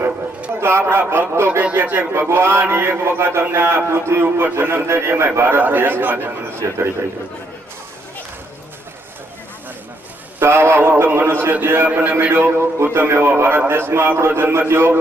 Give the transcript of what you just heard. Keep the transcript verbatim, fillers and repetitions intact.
તો આપણા ભક્તો કહે છે કે ભગવાન, એક વખત અમને આ પૃથ્વી ઉપર જન્મ દે, એમાંય ભારત દેશમાં મનુષ્ય તરીકે. તો આવા ઉત્તમ મનુષ્ય દેહ આપણને મળ્યો, ઉત્તમ એવા ભારત દેશમાં આપણો જન્મ થયો.